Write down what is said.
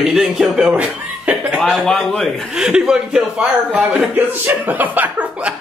He didn't kill Cobra Commander. Why would he? He fucking killed Firefly, but who gives a shit about Firefly?